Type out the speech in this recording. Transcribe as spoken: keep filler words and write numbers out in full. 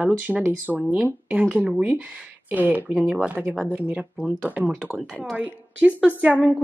La lucina dei sogni, e anche lui, e quindi ogni volta che va a dormire appunto è molto contento. Poi ci spostiamo in